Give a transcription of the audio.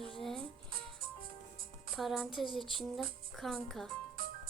Parantez içinde kanka.